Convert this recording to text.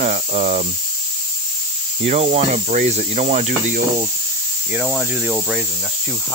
You don't want to braise it. You don't want to do the old. You don't want to do the old braising. That's too hot.